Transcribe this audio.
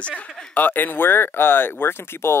And where can people